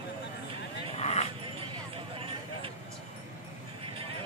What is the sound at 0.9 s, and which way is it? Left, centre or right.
Dog, left.